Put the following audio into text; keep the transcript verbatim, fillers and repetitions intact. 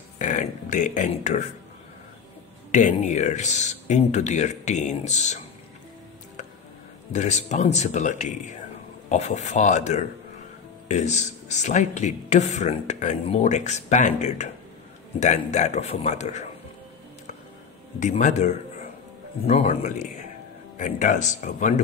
And they enter ten years into their teens. The responsibility of a father is slightly different and more expanded than that of a mother. The mother normally, and does a wonderful